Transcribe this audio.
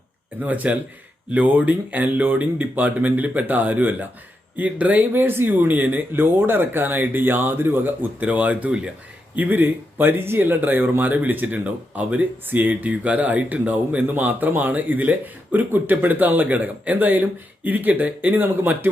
എന്ന് വെച്ചാൽ loading and loading ഡിപ്പാർട്ട്മെന്റിൽ പെട്ട ആരുമല്ല. ഈ ഡ്രൈവേഴ്സ് യൂണിയന് ലോഡ് ഇറക്കാനായിട്ട് യാതൊരു വക ഉത്തരവാദിത്വവും ഇല്ല. ഇവര് പരിചയമുള്ള ഡ്രൈവർമാരെ വിളിച്ചിട്ടുണ്ടാവും, അവര് CITUക്കാരായിട്ടുണ്ടാവും എന്ന് മാത്രമാണ് ഇതിലെ ഒരു കുറ്റപ്പെടുത്താനുള്ള ഘടകം. എന്തായാലും ഇരിക്കട്ടെ, ഇനി നമുക്ക് മറ്റു